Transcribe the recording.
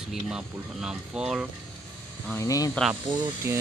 56 volt. Nah, ini trapo